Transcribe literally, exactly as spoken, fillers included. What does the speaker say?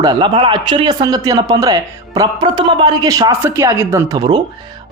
ಅಲ್ಲ. ಬಹಳ ಅಚ್ಚರಿಯ ಸಂಗತಿ ಏನಪ್ಪಾ ಅಂದ್ರೆ, ಪ್ರಪ್ರಥಮ ಬಾರಿಗೆ ಶಾಸಕಿ ಆಗಿದ್ದಂಥವರು.